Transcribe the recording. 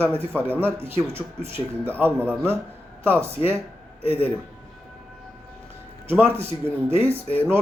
Alternatif arayanlar 2.5 üst şeklinde almalarını tavsiye ederim. Cumartesi günündeyiz.